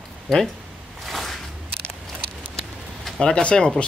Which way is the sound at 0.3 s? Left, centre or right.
Centre.